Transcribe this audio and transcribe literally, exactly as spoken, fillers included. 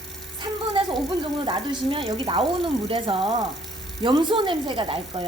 삼 분에서 오 분 정도 놔두시면 여기 나오는 물에서 염소 냄새가 날 거예요.